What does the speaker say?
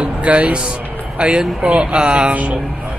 Guys, ayan po ang